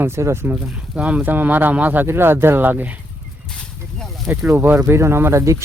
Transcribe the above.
સરસ મજાનું. તો આમ તમે મારા માથા કેટલા અધર લાગે, એટલું ભર ભર્યું ને અમારા દીક્ષ.